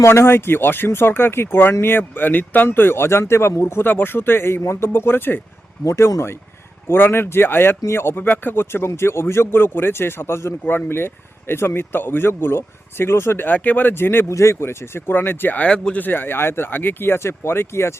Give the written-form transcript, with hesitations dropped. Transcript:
মনে হয় কি অসীম সরকার কি কোরআন নিয়ে নিতান্তই অজান্তে বা মূর্খতা বশতে এই মন্তব্য করেছে? মোটেও নয়। কোরআনের যে আয়াত নিয়ে অপব্যাখ্যা করছে এবং যে অভিযোগগুলো করেছে 27 জন কোরআন মিলে এইসব মিথ্যা অভিযোগগুলো, সেগুলো সে একেবারে জেনে বুঝেই করেছে। সে কোরআনের যে আয়াত বলছে সেই আয়াতের আগে কি আছে, পরে কি আছে।